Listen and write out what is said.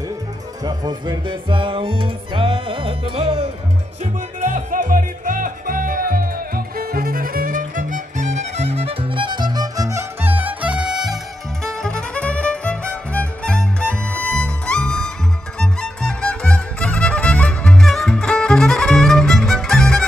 Ce-a fost verde s-a uscat, mă, și mândra s-a măritat, mă.